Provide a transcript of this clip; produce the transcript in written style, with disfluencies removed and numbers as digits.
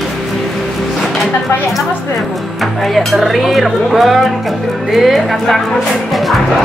Enten peyek napa sedaya, Bu? Peyek teri, rebon, kedele, kacang.